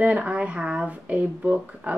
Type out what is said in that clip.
Then I have a book